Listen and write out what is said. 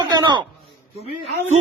কেন?